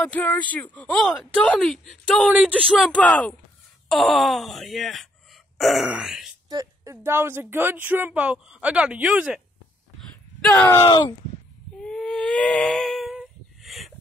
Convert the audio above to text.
My parachute. Oh, don't eat the shrimpo. Oh, yeah. That was a good shrimpo. I gotta use it. No!